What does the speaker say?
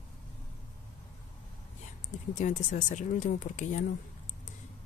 Ya, definitivamente se va a hacer el último porque ya no.